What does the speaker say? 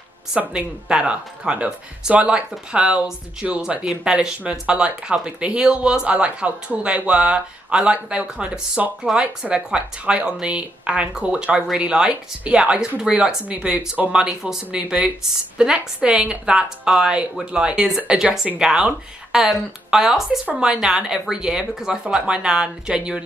something better, kind of. So I like the pearls, the jewels, like the embellishments. I like how big the heel was. I like how tall they were. I like that they were kind of sock-like, so they're quite tight on the ankle, which I really liked. Yeah, I just would really like some new boots or money for some new boots. The next thing that I would like is a dressing gown. I ask this from my nan every year because I feel like my nan genuinely